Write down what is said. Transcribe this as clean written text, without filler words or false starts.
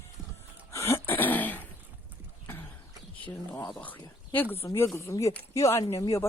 Şirin de ona bakıyor. Ye kızım, ye kızım, ye. Ye annem, ye.